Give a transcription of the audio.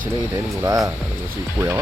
진행이 되는구나 라는 것이 있고요.